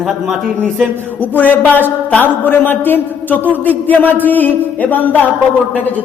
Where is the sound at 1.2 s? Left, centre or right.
Left.